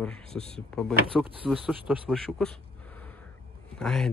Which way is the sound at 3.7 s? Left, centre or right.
Centre.